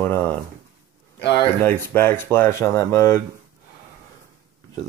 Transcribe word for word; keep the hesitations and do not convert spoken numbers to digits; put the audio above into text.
On. All right. A nice backsplash on that mug. So